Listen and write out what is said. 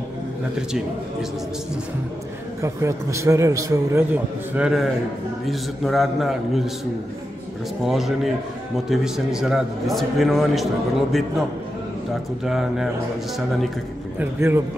Na trećini izlaznosti za sada. Kako je atmosfera, je li sve u redu? Atmosfera je izuzetno radna, ljudi su raspoloženi, motivisani za rad, disciplinovani, što je vrlo bitno, tako da nemamo za sada nikakvih problema. Je li bilo